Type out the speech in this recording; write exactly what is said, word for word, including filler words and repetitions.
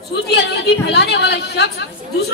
सूदी आलूदगी फैलाने वाला शख्स दूसरों।